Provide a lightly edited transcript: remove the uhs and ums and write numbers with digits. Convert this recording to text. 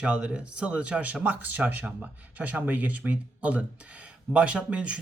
Eşyaları salı, çarşamba, max çarşamba. Çarşambayı geçmeyin, alın. Başlatmayı